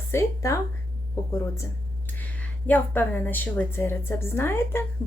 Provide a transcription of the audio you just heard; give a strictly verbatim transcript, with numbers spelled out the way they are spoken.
Та кукурудзи. Я впевнена, що ви цей рецепт знаєте.